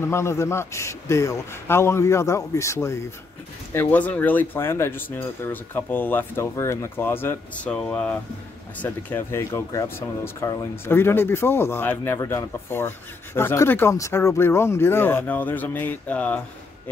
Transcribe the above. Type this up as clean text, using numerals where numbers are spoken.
The man of the match deal. How long have you had that up your sleeve? It wasn't really planned. I just knew that there was a couple left over in the closet, so I said to Kev, hey, go grab some of those carlings. Have you done it before, that? I've never done it before. That could have gone terribly wrong, do you know? Yeah, no, there's a mate.